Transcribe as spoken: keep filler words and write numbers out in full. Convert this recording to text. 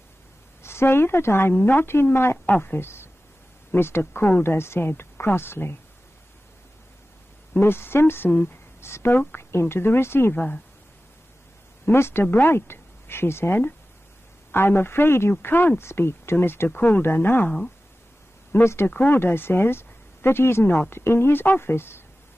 Say that I'm not in my office, Mister Calder said crossly. Miss Simpson spoke into the receiver. Mister Bright, she said, I'm afraid you can't speak to Mister Calder now. Mister Calder says that he's not in his office.